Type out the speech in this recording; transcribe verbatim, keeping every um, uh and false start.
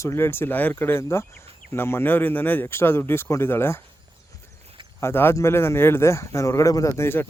ಸುಳ್ಳು ಹೇಳಿಸಿ ಲಾಯರ್ ಕಡೆಯಿಂದ ನಮ್ಮ ಮನೆಯವರಿಂದನೇ ಎಕ್ಸ್ಟ್ರಾ ದುಡ್ಡು ಇಸ್ಕೊಂಡಿದ್ದಾಳೆ. ಅದಾದಮೇಲೆ ನಾನು ಹೇಳಿದೆ, ನಾನು ಹೊರಗಡೆ ಬಂದು ಹದಿನೈದು ದಿವಸ.